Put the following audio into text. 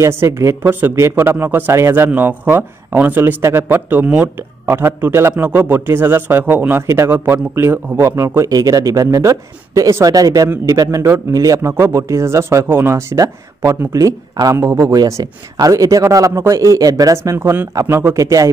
আছে গ্ৰেড 4। চ' গ্ৰেড 4ত আপোনালোকৰ 4939টাকৈ পদ। তো মুঠ অৰ্থাৎ টোটেল আপোনালোকৰ 32,679টাকৈ পদ মুকলি হ'ব আপোনালোকৰ এইকেইটা ডিপাৰ্টমেণ্টত। তো এই ছয়টা ডিপাৰ্টমেণ্টত মিলি আপোনালোকৰ 32,679টা পদ মুকলি আৰম্ভ হ'ব গৈ আছে। আৰু এতিয়া কথা হ'ল, আপোনালোকৰ এই এডভাৰটাইজমেণ্টখন আপোনালোকৰ কেতিয়া আহিব?